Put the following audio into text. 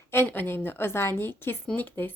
En önemli özelliği kesinlikle.